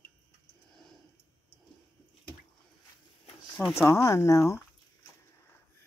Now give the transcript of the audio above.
Well, it's on now.